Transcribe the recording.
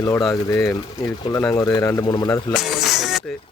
Load ஆகுது. இதுக்குள்ளே நாங்கள் ஒரு 2-3 மணி நேரம் ஃபுல்லாக.